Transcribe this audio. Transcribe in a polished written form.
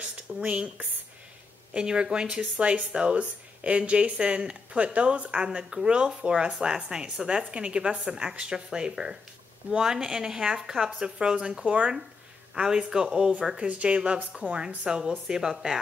Links, and you are going to slice those. And Jason put those on the grill for us last night, so that's going to give us some extra flavor. 1.5 cups of frozen corn. I always go over because Jay loves corn, so we'll see about that.